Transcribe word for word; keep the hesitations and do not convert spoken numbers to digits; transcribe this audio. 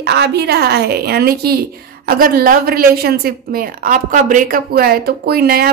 आ भी रहा है, यानी कि अगर लव रिलेशनशिप में आपका ब्रेकअप हुआ है तो कोई नया।